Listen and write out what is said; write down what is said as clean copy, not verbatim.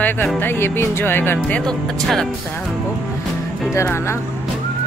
करता है, ये भी इंजॉय करते हैं, तो अच्छा लगता है हमको इधर आना।